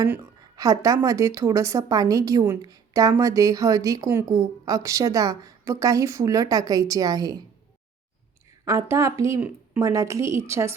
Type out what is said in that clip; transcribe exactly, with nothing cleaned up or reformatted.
हातामध्ये थोडंसं पाणी घेऊन त्यामध्ये हळदी कुंकू, अक्षदा व काही फुलं टाकायची आहे. आता आपली मनातली इच्छा.